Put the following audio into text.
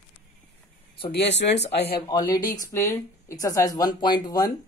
So dear students, I have already explained exercise 1.1.